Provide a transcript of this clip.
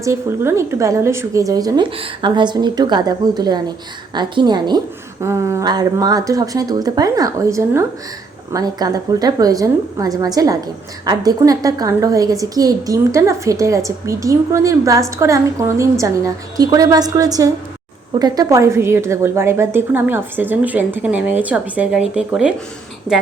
যে ফুলগুলো না একটু বেলা হলে শুকিয়ে যায়, ওই জন্যে আমার হাজব্যান্ড একটু গাঁদা ফুল তুলে আনে, কিনে আনে। আর মা তো সবসময় তুলতে পারে না, ওই জন্য মানে গাঁদা ফুলটার প্রয়োজন মাঝে মাঝে লাগে। আর দেখুন একটা কাণ্ড হয়ে গেছে কি, এই ডিমটা না ফেটে গেছে। ডিম কোনোদিন ব্রাস্ট করে আমি কোনোদিন জানি না কি করে ব্রাস্ট করেছে, ওটা একটা পরের ভিডিওটাতে বলবো। আর এবার দেখুন আমি অফিসের জন্য ট্রেন থেকে নেমে গেছি, অফিসের গাড়িতে করে।